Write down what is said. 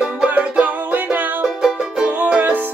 We're going out for a